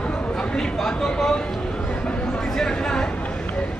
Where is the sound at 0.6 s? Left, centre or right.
Centre.